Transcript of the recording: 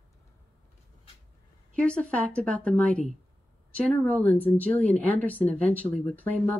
Here's a fact about the Mighty. Gena Rowlands and Gillian Anderson eventually would play mother.